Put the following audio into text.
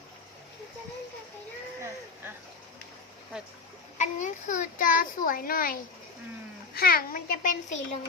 จะเล่นกันไปได้ อ่ะ อันนี้คือจะสวยหน่อย อืม หางมันจะเป็นสีเหลือง